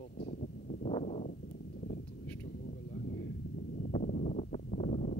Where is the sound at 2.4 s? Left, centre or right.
Left.